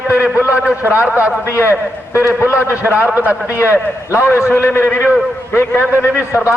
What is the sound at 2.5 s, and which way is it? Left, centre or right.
Speech, centre.